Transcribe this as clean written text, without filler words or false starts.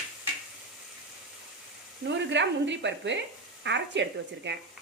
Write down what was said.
100 gram முந்திரி பருப்பு அரைச்சி எடுத்து வச்சுருக்கேன்.